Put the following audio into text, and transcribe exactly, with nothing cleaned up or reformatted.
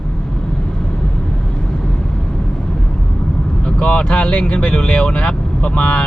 แล้วก็ถ้าเร่งขึ้นไปเร็วๆนะครับ ประมาณ